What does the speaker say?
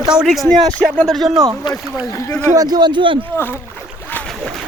তাও রিস্ক নিয়ে আসছি আপনাদের জন্য। চুয়ান চুয়ান চুয়ান।